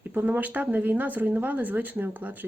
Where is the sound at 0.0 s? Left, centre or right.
Right.